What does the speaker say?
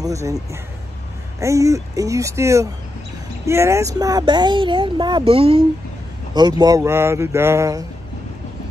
And you still, yeah, that's my babe, that's my boo, that's my ride or die.